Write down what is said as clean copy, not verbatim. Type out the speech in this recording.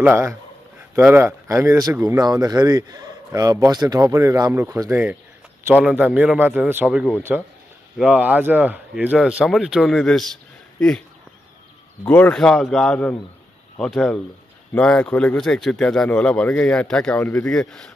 होला, तर हामी यसो घुम्न आउँदाखेरि बस्ने ठाउँ पनि राम्रो खोज्ने चलन त मेरो मात्र होइन, सबैको हुन्छ। र आज हिजो somebody told me this, Gorkha garden hotel नयाँ खोलेको छ, एकचोटि त्यहाँ जानु होला भनेको। यहाँ ठ्याक्कै आउने बित्तिकै।